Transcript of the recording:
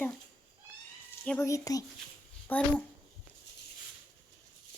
हे बघ इथं परू.